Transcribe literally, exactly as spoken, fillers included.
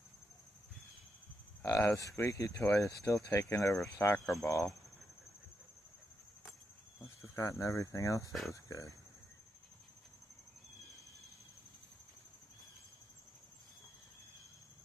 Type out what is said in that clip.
Uh-oh, Squeaky Toy is still taking over soccer ball. Must have gotten everything else that was good.